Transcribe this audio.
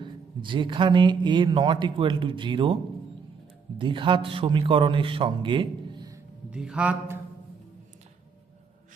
যেখানে a not equal to 0 দ্বিঘাত সমীকরণের সঙ্গে, দ্বিঘাত।